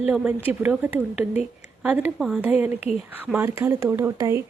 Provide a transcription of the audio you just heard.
మంచి పురోగతి ఉంటుంది. అదనపు ఆదాయానికి మార్గాలు తోడవుతాయి.